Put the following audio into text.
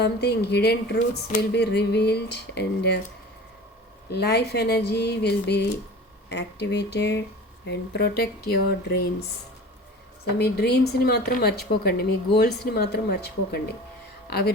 Something hidden truths will be revealed and life energy will be activated and protect your dreams. So మీ డ్రీమ్స్ని మాత్రం మర్చిపోకండి, మీ గోల్స్ని మాత్రం మర్చిపోకండి. అవి.